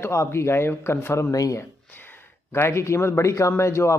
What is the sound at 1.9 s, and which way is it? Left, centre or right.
Speech, left.